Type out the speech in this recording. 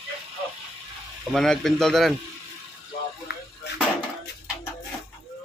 Kamana nagpintol tanan.